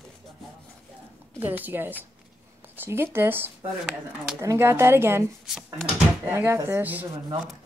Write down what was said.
Look at this, you guys. So you get this. Then I got that again. Then I got this.